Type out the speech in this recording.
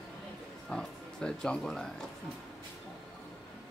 好，再转过来。